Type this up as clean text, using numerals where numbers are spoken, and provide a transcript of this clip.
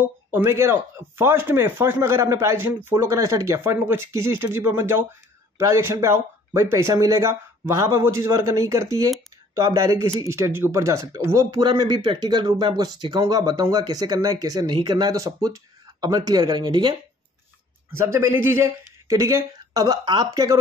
और मैं कह रहा हूँ फर्स्ट में अगर आपने price action follow करना स्टार्ट किया, फर्स्ट में कुछ किसी स्ट्रेटजी पर मत जाओ, प्राइस एक्शन पे आओ भाई, पैसा मिलेगा। वहां पर वो चीज़ वर्क नहीं करती है तो आप डायरेक्ट किसी स्ट्रेटजी के ऊपर जा सकते हो। वो पूरा मैं भी प्रैक्टिकल रूप में आपको सिखाऊंगा, बताऊंगा कैसे करना है कैसे नहीं करना है, तो सब कुछ अपन क्लियर करेंगे, ठीक है। सबसे पहली चीज़ है कि ठीक है, अब आप क्या करोगे।